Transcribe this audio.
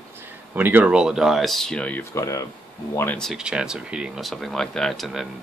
When you go to roll a dice, you know, you've got a 1 in 6 chance of hitting or something like that, and then